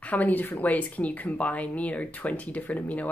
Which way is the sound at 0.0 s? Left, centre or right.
Left.